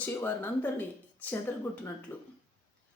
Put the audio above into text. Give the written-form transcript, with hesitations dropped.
వారిని అందరినీ చెదరగొట్టినట్లు.